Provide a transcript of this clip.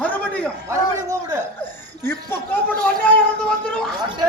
மறுபடியும் மறுபடியும் கூப்பிடு. இப்ப கூப்பிட்டு வந்தா இறந்து வந்துருவான்.